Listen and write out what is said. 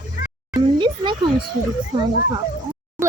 Biz ne konuşuyorduk sence tatlım?